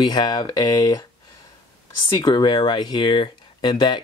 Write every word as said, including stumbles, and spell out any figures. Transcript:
We have a secret rare right here, and that